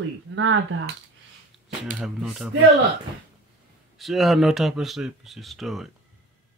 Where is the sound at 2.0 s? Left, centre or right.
Centre.